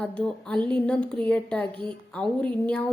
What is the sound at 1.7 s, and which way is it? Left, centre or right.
Speech, right.